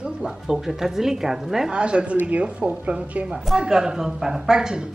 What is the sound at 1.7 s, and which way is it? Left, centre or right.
Speech, right.